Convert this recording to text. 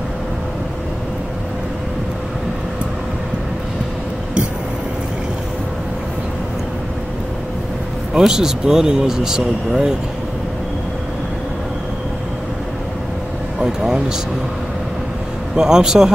I wish this building wasn't so bright. Like, honestly. But I'm so